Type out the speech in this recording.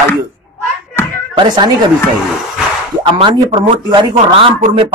परेशानी का विषय है कि माननीय प्रमोद तिवारी को रामपुर में।